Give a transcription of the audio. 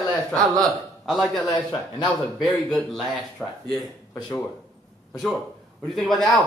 Last track. I love it. I like that last track. And that was a very good last track. Yeah. For sure. For sure. What do you think about the album?